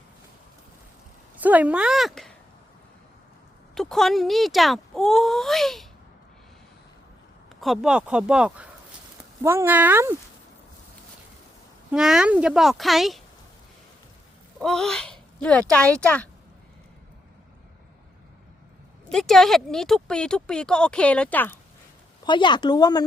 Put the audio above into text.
สวยมาก ทุกคนนี่จ้ะโอ้ย ขอบอก ขอบอก ว่างาม งาม อย่าบอกใคร โอ้ย เหลือใจจ้ะ ได้เจอเห็ดนี้ทุกปี ทุกปีก็โอเคแล้วจ้ะ เพราะอยากรู้ว่ามัน